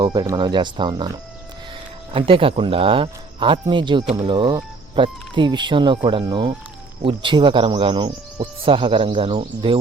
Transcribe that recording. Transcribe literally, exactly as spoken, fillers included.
పేరిట మనవి చేస్తూ ఉన్నాను. అంతేకాకుండా ఆత్మీయ జీవితంలో ప్రతి విషయంలో కూడాను ఉజ్జీవకరంగాను, ఉత్సాహకరంగాను దేవుడు.